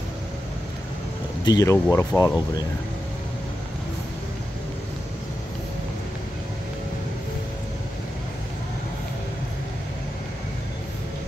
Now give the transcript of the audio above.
Digital waterfall over there.